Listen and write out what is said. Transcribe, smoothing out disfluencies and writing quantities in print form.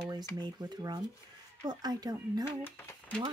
Always made with rum? Well, I don't know. Why?